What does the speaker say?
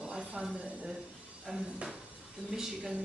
I found the Michigan.